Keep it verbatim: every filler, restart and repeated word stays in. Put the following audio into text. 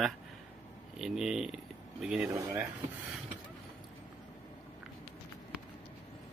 Ini begini teman-teman ya.